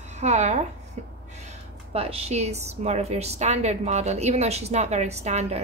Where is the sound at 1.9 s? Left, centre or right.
Right.